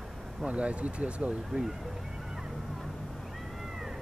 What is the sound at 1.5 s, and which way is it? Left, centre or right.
Speech, centre.